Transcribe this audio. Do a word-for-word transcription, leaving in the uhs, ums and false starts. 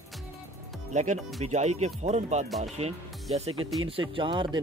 लेकिन बिजाई के फ़ौरन बाद बारिशें, जैसे कि तीन से चार दिन।